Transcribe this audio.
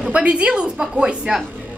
Ну победил и успокойся.